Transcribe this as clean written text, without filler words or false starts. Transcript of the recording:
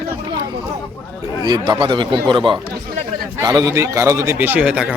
এই দাপা দেবে কম করে বা কারো যদি বেশি হয়ে থাকে।